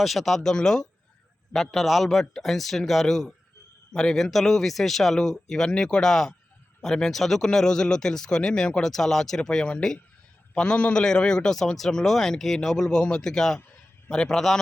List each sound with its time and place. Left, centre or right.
0.0 s speech: centre